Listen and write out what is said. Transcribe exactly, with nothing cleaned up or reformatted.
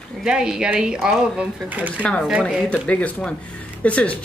Yeah, you gotta eat all of them for fifteen I just kind of want to eat the biggest one. It says.